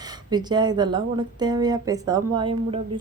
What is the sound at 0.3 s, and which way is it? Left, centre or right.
A woman's voice, centre.